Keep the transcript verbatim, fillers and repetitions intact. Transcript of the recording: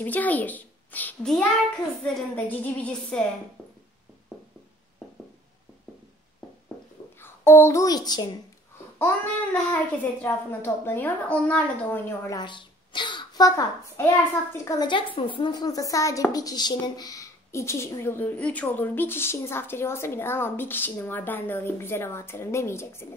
Bici? Hayır. Diğer kızların da cici bicisi olduğu için onların da herkes etrafına toplanıyor ve onlarla da oynuyorlar. Fakat eğer saftirik alacaksınız, sınıfınızda sadece bir kişinin, iki olur, üç olur, bir kişinin saftiri olsa bile ama bir kişinin var, ben de alayım, güzel hava atarım demeyeceksiniz.